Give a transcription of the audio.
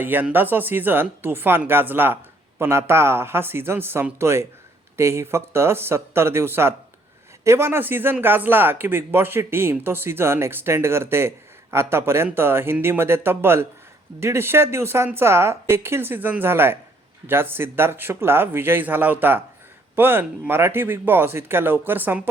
यंदाचा सीझन तुफान गाजला, पण आता हा सीझन संपतोय, तेही फक्त 70 दिवसात. एव्हाना सीझन गाजला की बिग बॉसची टीम तो सीझन एक्सटेंड करते. आतापर्यंत हिंदीमध्ये तब्बल 150 दिवसांचा देखील सीझन झालाय, ज्यात सिद्धार्थ शुक्ला विजयी झाला होता. पण मराठी बिग बॉस इतक्या लवकर संप.